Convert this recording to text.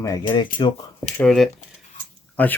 Gerek yok. Şöyle.